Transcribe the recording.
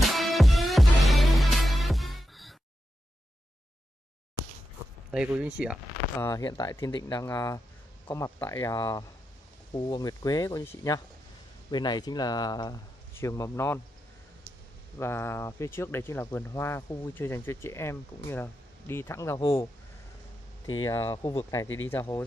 Đây cô chú anh chị ạ, hiện tại Thiên Định đang có mặt tại khu Nguyệt Quế cô chú chị nhá. Bên này chính là trường mầm non và phía trước đây chính là vườn hoa, khu vui chơi dành cho trẻ em, cũng như là đi thẳng ra hồ. Thì khu vực này thì đi ra hồ.